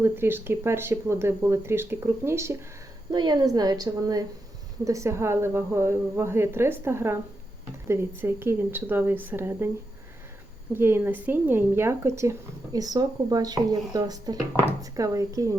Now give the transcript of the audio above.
Трішки, перші плоди були трішки крупніші. Ну, я не знаю, чи вони досягали ваги 300 грам. Дивіться, який він чудовий всередині. Є і насіння, і м'якоті, і соку, бачу, є вдосталь. Цікаво, який він.